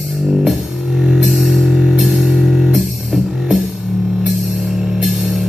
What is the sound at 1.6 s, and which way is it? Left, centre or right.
Music, centre.